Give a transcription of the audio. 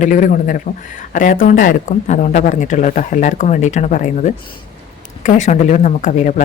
Delivery കൊണ്ടുവന്നപ്പോൾ അറിയാത്തതുകൊണ്ടായിരിക്കും, അതുകൊണ്ടാണ് പറഞ്ഞിട്ടുള്ളത് കേട്ടോ. എല്ലാവർക്കും വേണ്ടിയിട്ടാണ് പറയുന്നത്. Cash on delivery നമുക്ക് അവൈലബിൾ.